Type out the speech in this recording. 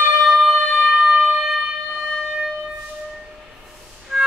(no speech)